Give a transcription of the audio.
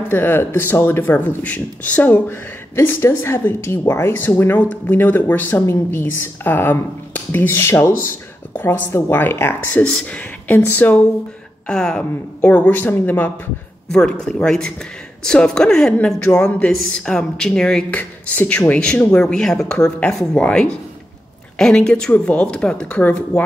The solid of revolution. So this does have a dy, so we know that we're summing these shells across the y-axis, and so or we're summing them up vertically, right? So I've gone ahead and I've drawn this generic situation where we have a curve f of y, and it gets revolved about the curve y.